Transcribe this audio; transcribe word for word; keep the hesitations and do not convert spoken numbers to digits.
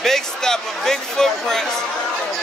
Big stepper, big footprints.